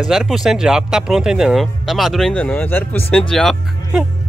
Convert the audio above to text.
É 0% de álcool, tá pronto ainda não. Tá maduro ainda não, é 0% de álcool.